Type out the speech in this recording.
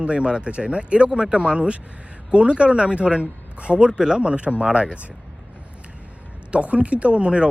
আমি মারাতে চাই না। এরকম একটা মানুষ কোনো কারণে আমি ধরেন খবর পেলাম মানুষটা মারা গেছে, তখন কিন্তু আমার মনের